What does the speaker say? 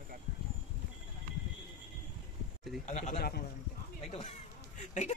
சரி. அதான். ரைட்டு.